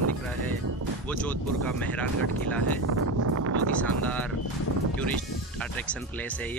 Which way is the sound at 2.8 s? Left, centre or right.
Right.